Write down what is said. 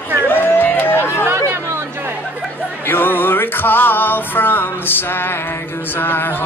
You'll recall from the sagas I.